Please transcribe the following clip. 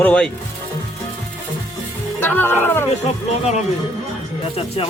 বড় ভাই। সব ব্লগার হবে। আচ্ছা।